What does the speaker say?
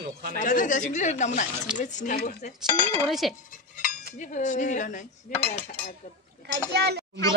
Chini ore se. Chini.